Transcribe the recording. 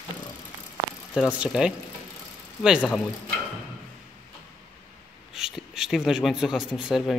Teraz czekaj. Weź zahamuj. Sztywność łańcucha z tym serwem.